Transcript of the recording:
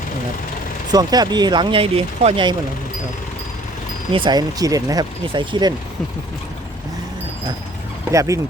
นะครับช่วงแคบดีหลังใหญ่ดีข้อใหญ่หมดเลยครับ นิสัยมันขี้เล่นนะครับนิสัยขี้เล่น อ่ะ แลบลิ้น